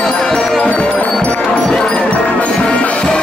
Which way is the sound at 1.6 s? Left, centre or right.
Centre.